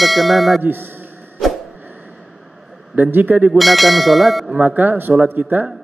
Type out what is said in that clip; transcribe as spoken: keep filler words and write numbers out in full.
Terkena najis. Dan jika digunakan solat, maka solat kita.